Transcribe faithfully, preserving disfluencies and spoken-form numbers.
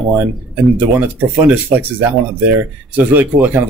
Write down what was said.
One, and the one that's profundus flexes that one up there. So it's really cool, kind of.